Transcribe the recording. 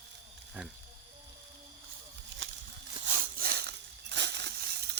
นั่น